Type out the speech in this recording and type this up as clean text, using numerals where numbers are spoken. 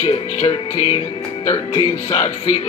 Shit, 13 size feet.